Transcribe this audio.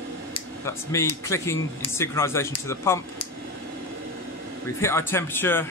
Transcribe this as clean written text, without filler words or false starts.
That's me clicking in synchronization to the pump. We've hit our temperature.